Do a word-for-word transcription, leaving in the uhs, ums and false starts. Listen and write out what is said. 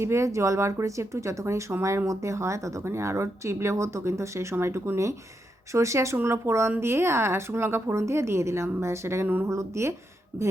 চিপে জল বার করেছি একটু, যতখানি সময়ের মধ্যে হয় ততখানি, আরও চিপলে হতো কিন্তু সেই সময়টুকু নেই। সর্ষে আর শুকনো ফোড়ন দিয়ে আর শুকনো লঙ্কা ফোড়ন দিয়ে দিয়ে দিলাম, ব্যাস সেটাকে নুন হলুদ দিয়ে।